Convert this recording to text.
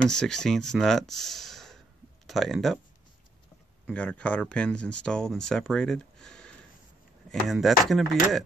16 nuts tightened up. We got our cotter pins installed and separated. And that's going to be it.